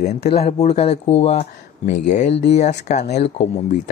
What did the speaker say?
De la República de Cuba, Miguel Díaz Canel, como invitado.